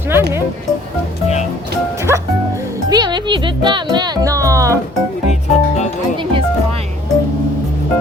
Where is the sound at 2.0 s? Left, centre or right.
Centre.